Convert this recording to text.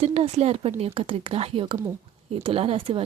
మిథున రాశిలో ఏర్పడిన యొక్క త్రిగ్రాహ యోగము ఈ తులారాశి వారి.